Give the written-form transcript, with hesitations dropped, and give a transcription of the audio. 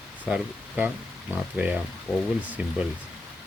Sarka Matrayam, vowel symbols.